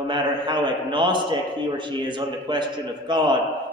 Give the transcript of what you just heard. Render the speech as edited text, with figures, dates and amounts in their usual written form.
No matter how agnostic he or she is on the question of God,